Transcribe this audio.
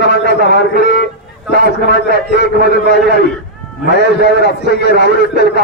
क्रमांकाचा मानकरी. तास क्रमांक 1 मधून पळाली गाडी महेश ड्रायव्हर अपसंगे, राहुल विठ्ठल.